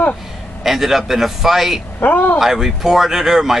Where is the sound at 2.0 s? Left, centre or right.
Left.